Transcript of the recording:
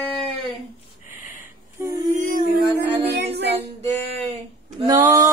Timan-anan ni Sander. No.